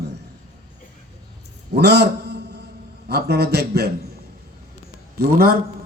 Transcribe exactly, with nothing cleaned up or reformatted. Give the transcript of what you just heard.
ওনার আপনারা দেখবেন যে ওনার।